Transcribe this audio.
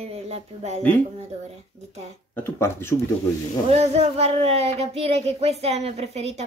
La più bella Di? Come odore di tè. Ma tu parti subito così. Vabbè. Volevo solo far capire che questa è la mia preferita.